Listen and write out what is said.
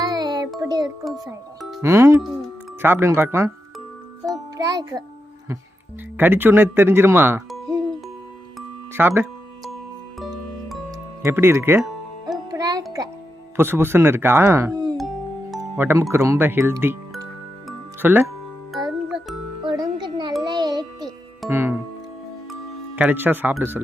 எப்படி இருக்கும் சொல்றேன். ம், சாப்பிடுங்க பார்க்கலாம். சூப்பரா இருக்கு. கடிச்சோன்னே தெரிஞ்சிருமா? சாப்பிடு. எப்படி இருக்கு? சூப்பரா இருக்கு. புசு புசுன்னு இருக்கா? உடம்புக்கு ரொம்ப ஹெல்த்தி சொல்லு. உடம்புக்கு நல்ல ஹெல்த்தி. ம், கிடைச்சா சாப்பிட சொல்லு.